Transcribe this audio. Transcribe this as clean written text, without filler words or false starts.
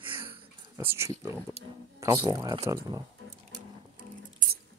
That's cheap though, but comfortable. I have tons of them.